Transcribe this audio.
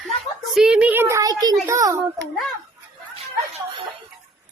Swimming and hiking to.